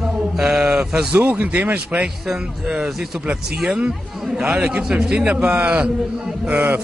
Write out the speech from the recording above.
Versuchen dementsprechend sich zu platzieren. Ja, da gibt es bestimmt ein paar.